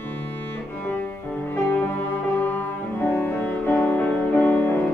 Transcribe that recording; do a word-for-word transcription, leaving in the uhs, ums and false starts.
(no speech)